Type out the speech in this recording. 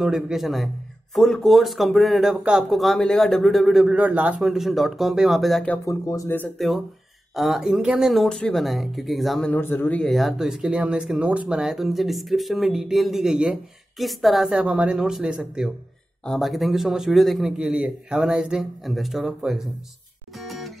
Notification आए। Full course computer network का आपको कहाँ मिलेगा, www.lastpointtuition.com पे, वहाँ पे जाके आप फुल कोर्स ले सकते हो। इनके हमने नोट्स भी बनाए क्योंकि एग्जाम में नोट्स ज़रूरी है यार, तो इसके लिए हमने इसके नोट्स बनाए। तो नीचे डिस्क्रिप्शन में डिटेल दी गई है किस तरह से आप हमारे नोट्स ले सकते हो। बाकी thank you so much video देखने के लिए। Have a nice day and best of luck for exams.